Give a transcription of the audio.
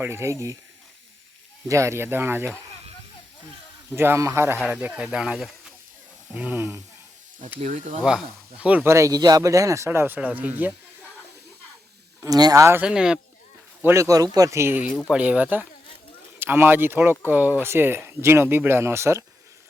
થઈ ગઈ. જા રહ્યા દાણા, જો જો આમાં હારા હારા દેખાય દાણા જો. એટલી હોય તો. વાહ, ફૂલ ભરાઈ ગઈ. જો આ બધા છે ને સડાવ સડાવ થઈ ગયા. ને આ છે ને ઓલી કોર ઉપરથી ઉપાડી આવ્યા હતા. આમાં હજી થોડોક છે ઝીણો બીબડાનો અસર.